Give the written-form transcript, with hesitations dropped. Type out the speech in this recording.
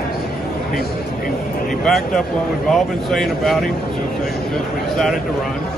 He backed up what we've all been saying about him since we decided to run.